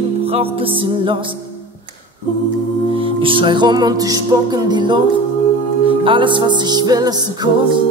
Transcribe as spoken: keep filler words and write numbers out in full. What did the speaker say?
Brauch bisschen Lost. Ich schrei rum und ich spuck in die Luft. Alles, was ich will, ist ein Kuss.